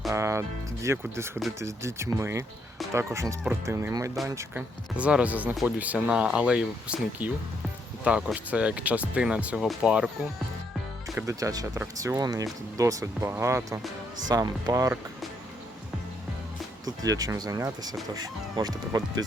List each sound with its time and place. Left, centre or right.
0.1 s speech: right
4.2 s speech: centre
4.5 s speech: centre
11.3 s speech: right
14.3 s speech: right
16.8 s speech: right
18.1 s speech: right